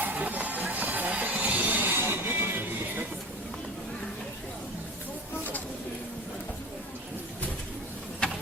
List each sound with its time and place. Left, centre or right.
0.0 s music: right